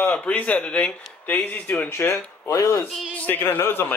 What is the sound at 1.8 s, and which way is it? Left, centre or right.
Speech, left.